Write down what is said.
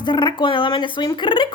Драконила мене своїм криком.